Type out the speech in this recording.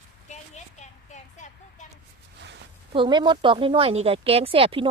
แกงเห็ด แกงแซ่บคือจัง เผิ้งแม่มดดอกน้อยๆ นี่ก็แกงแซ่บพี่น้